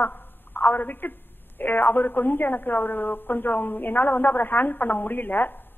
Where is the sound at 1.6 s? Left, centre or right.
Left.